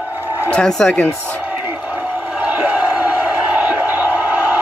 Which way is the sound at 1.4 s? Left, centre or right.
Right.